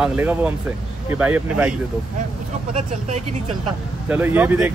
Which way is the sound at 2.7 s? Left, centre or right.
Right.